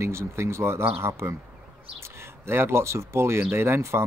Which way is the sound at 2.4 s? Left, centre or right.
Right.